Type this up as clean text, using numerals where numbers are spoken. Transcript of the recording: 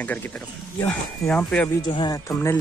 घर की तरफ। यहाँ पे अभी जो है थंबनेल।